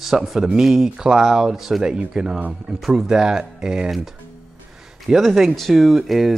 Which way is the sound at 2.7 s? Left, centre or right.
Centre.